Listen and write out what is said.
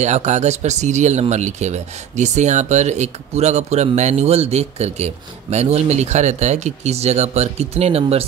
और कागज़ पर सीरियल नंबर लिखे हुए हैं, जिससे यहाँ पर एक पूरा का पूरा मैनुअल देख करके, मैनुअल में लिखा रहता है कि किस जगह पर कितने नंबर।